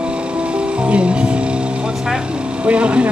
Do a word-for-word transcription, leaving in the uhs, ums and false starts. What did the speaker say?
Yes. What's happening? Well, I don't.